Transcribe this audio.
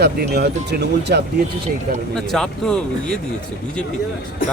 চাপ দিইনি, হয়তো তৃণমূল চাপ দিয়েছে সেই কারণে। না, চাপ তো ইয়ে দিয়েছে, বিজেপি দিয়েছে।